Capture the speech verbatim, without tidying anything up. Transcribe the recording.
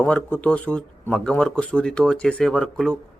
వర్కుతో సూ మగ్గం వర్క్ సూదితో చేసే వర్కులు.